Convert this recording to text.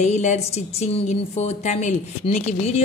Tailor stitching info Tamil. இன்னைக்கு video.